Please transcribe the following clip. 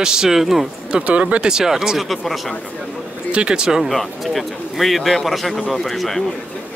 Щось, ну, тобто робити ці акції? Тому що тут Порошенко. Тільки цього. Да, тільки це. Ми де Порошенко, туди приїжджаємо.